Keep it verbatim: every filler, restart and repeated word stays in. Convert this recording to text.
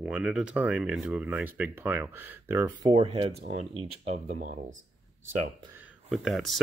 one at a time into a nice big pile. There are four heads on each of the models. So with that said,